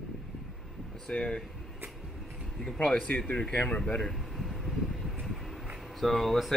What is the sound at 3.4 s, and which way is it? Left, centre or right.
Speech, left.